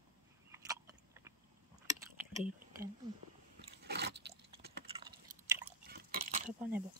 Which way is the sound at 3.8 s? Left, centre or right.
Right.